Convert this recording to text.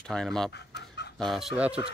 Tying them up. So that's what's